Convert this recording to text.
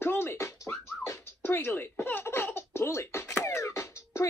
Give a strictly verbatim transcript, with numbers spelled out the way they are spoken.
Comb it. Cradle it. Pull it.